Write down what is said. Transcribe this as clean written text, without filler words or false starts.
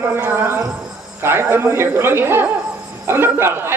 काय बनवू, एकलो ही है। अब ना कढ़ाई।